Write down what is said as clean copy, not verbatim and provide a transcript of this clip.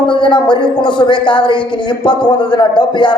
ದಿನ ಮರಿ ಕುಣಿಸಬೇಕಾದ್ರೆ ಈಕಿನ 21 ದಿನ ಡಬ್ಬು ಯಾರು?